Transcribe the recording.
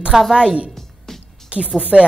Travail qu'il faut faire.